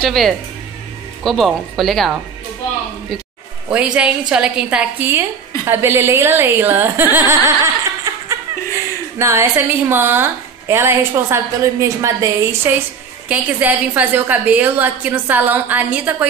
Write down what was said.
Deixa eu ver. Ficou bom, ficou legal. Ficou bom. Oi, gente, olha quem tá aqui. Cabeleleila Leila. Não, essa é minha irmã. Ela é responsável pelas minhas madeixas. Quem quiser vir fazer o cabelo aqui no salão Anita.